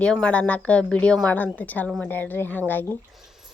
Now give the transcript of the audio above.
ಮಾಡನ್ನಕ video ಮಾಡಂತ ಚಾಲು ಮಾಡ್ಯಾಳ್ರಿ. ಹಾಗಾಗಿ.